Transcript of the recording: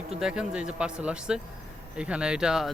একটু দেখেন যে এই যে পার্সেল আসছে এখানে, এটা।